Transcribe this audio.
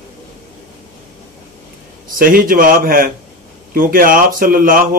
सही जवाब है क्योंकि आप सल्लल्लाहु।